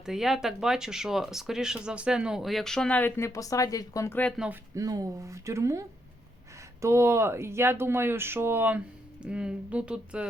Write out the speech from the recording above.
Я так бачу, що, скоріше за все, ну, якщо навіть не посадять конкретно ну, в тюрму, то я думаю, що ну, тут.